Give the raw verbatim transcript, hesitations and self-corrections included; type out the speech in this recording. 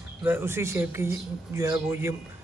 वह उसी शेप की जो है वो ये।